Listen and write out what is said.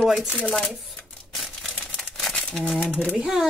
Joy to your life. And who do we have?